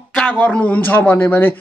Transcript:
पक्का गर्नुहुन्छ भने।